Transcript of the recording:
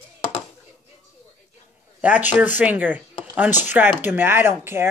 That's your finger. Unsubscribe to me. I don't care.